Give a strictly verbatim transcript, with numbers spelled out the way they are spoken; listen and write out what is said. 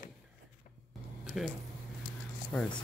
Okay. All right.